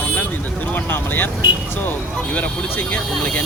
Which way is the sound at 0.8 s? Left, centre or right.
Left.